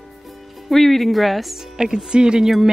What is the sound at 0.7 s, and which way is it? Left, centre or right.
Speech, centre.